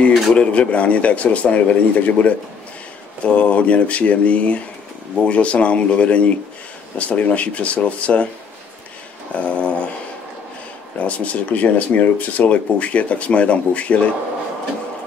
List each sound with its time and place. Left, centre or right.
0.3 s speech: left
9.3 s speech: left
11.0 s speech: left